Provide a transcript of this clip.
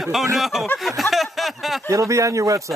Oh no! It'll be on your website.